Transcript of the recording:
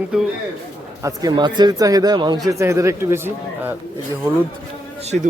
কিন্তু আজকে মাছের চাহিদা, মাংসের চাহিদাটা একটু বেশি। আর এই যে হলুদ সিঁদুর।